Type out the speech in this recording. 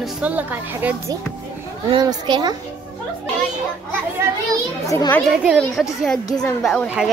نتسلق على الحاجات دي اللي أنا ماسكاها. بس يا جماعة دي الحاجات اللي بنحط فيها الجزم بقى والحاجات.